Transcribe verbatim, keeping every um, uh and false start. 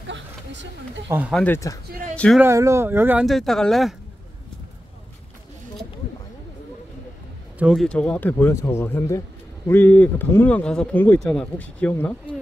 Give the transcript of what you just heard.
어, 앉아있자. 지우라, 일로 여기 앉아있다 갈래? 저기 저거 앞에 보여? 저거 현대? 우리 그 박물관 가서 본 거 있잖아. 혹시 기억나?